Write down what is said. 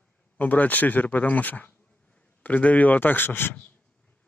Убрать шифер, потому что придавило так, что ж.